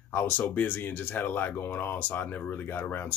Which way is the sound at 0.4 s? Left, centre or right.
Left.